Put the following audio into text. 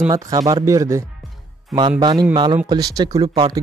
Xizmat xabar berdi. Manbaning ma'lum qilishicha, klub.